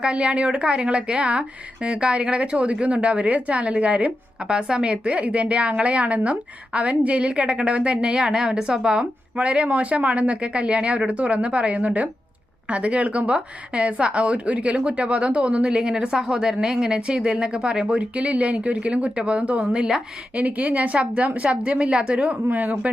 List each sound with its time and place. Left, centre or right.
0.0 s a woman's voice: right
22.4 s speech: right